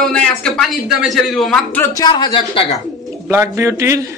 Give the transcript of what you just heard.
নাই, আজকে পানির দামে ছেড়ে দিব মাত্র 4000 টাকা। ব্ল্যাক বিউটির।